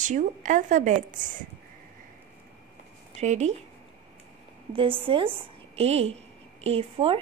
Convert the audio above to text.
You alphabets. Ready? This is A. A for